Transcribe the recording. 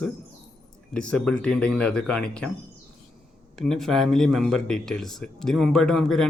Disability ഉണ്ടെങ്കിൽ അത് കാണിക്കാം. പിന്നെ family member details. ഇതിന് മുമ്പായിട്ട് നമുക്ക്